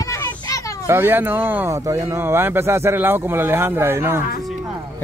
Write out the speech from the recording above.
Todavía no, todavía no. Van a empezar a hacer relajo como la Alejandra y no.